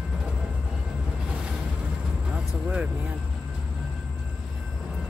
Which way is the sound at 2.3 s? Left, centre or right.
Centre.